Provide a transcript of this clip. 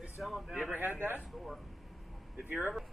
You ever had that? If you're ever.